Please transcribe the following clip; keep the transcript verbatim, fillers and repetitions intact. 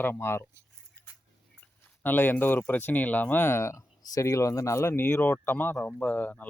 மாறும். நல்லா எந்த ஒரு பிரச்சனையும் இல்லாமல் செடிகள் வந்து நல்லா நீரோட்டமாக ரொம்ப நல்லா.